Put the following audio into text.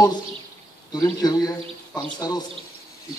Polskim, którym kieruje pan starosta. I